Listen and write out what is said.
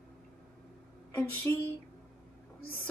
And she was